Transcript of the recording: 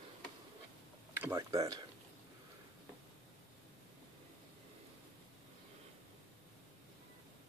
Like that.